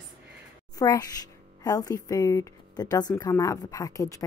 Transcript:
Fresh, healthy food that doesn't come out of a package.